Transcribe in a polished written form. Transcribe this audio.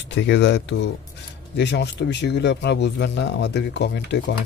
থেকে যায়। তো যে সমস্ত বিষয়গুলো আপনারা বুঝবেন না, আমাদেরকে কমেন্টে কমেন্ট।